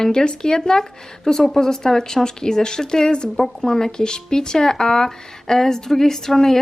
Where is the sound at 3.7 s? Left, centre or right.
Centre.